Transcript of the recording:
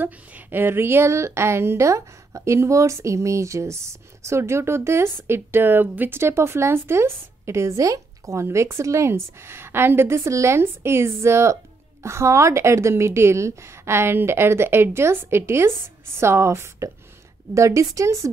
real and inverse images. So due to this, it which type of lens this? It is a convex lens, and this lens is hard at the middle and at the edges it is soft. The distance